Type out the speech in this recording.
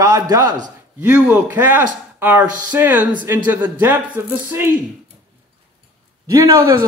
God does. You will cast our sins into the depths of the sea. Do you know there's a